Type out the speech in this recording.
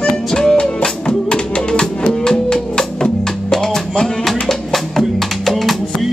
All my dreams have been fulfilled.